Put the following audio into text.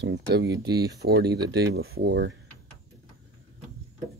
Some WD-40 the day before.